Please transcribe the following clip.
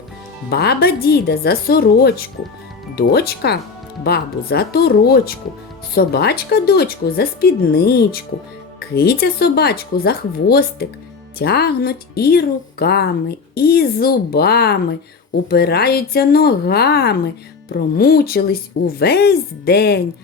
Баба діда за сорочку, дочка бабу за торочку, собачка дочку за спідничку, киця собачку за хвостик. Тягнуть і руками, і зубами, упираються ногами, промучились увесь день.